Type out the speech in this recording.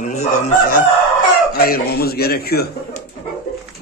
Damızlığa ayırmamız gerekiyor.